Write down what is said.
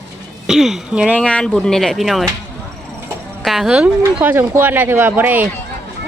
อยู่ในงานบุญนี่แหละพี่น้องเอ้ย กะเฮิงพอสมควรนะถือว่าบ่ได้